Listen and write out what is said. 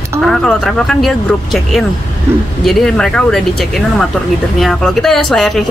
Karena kalau travel kan dia grup check in. Jadi mereka udah di check in sama tour leadernya. Kalau kita ya selayaknya.